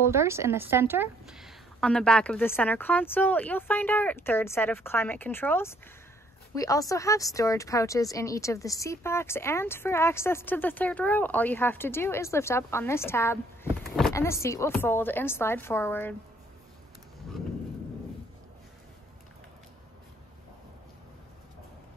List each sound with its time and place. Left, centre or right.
0.0 s a woman's voice: centre